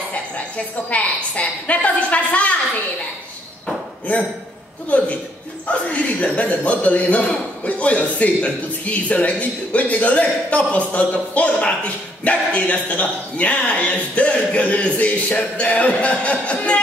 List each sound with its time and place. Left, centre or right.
0.8 s speech: left
4.9 s speech: left